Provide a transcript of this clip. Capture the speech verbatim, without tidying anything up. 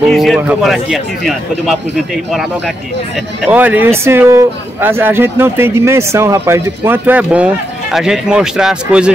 quinze anos que eu moro aqui, há quinze anos. Quando eu me aposentei, eu morar logo aqui. Olha, e o senhor, a, a gente não tem dimensão, rapaz, de quanto é bom a gente mostrar as coisas.